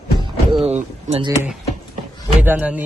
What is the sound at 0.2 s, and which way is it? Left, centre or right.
Speech, centre.